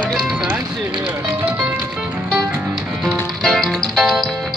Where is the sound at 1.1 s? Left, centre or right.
Right.